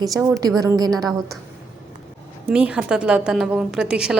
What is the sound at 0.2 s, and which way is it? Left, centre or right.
Speech, centre.